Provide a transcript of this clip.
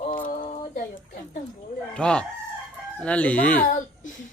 Rog, Laj Lim.